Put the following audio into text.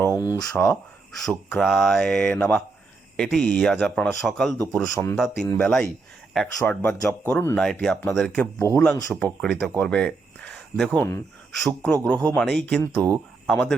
ওং শুক্রায় নমঃ। এটি আজ আপনারা সকাল, দুপুর, সন্ধ্যা তিন বেলায় 108 বার জপ করুন না, এটি আপনাদেরকে বহুলাংশ উপকৃত করবে। দেখুন, শুক্র গ্রহ মানেই কিন্তু আমাদের।